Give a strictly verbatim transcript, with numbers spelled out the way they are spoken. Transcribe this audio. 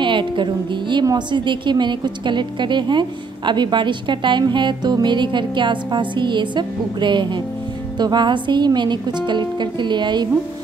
Add करूँगी। ये mosses देखिए मैंने कुछ कलेक्ट करे हैं। अभी बारिश का टाइम है तो मेरे घर के आसपास ही ये सब उग रहे हैं, तो वहाँ से ही मैंने कुछ कलेक्ट करके ले आई हूँ।